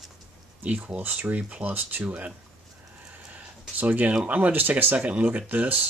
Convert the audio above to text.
equals 3 plus 2n. So again, I'm going to just take a second and look at this.